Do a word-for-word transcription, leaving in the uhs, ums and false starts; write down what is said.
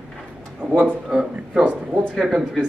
What, uh, first, what's happened with